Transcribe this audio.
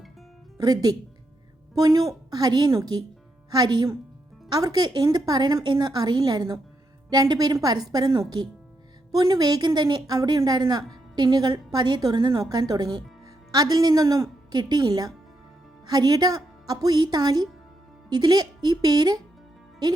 ഋതിക്. പൊന്നു ഹരിയെ നോക്കി. ഹരിയും. അവർക്ക് എന്ത് പറയണം എന്ന് അറിയില്ലായിരുന്നു. രണ്ടുപേരും പരസ്പരം നോക്കി. പൊന്നു വേഗം തന്നെ അവിടെയുണ്ടായിരുന്ന ടിന്നുകൾ പതിയെ തുറന്നു നോക്കാൻ തുടങ്ങി. അതിൽ നിന്നൊന്നും കിട്ടിയില്ല. ഹരിയേട്ടാ, അപ്പോൾ ഈ താലി, ഇതിലെ ഈ പേര്?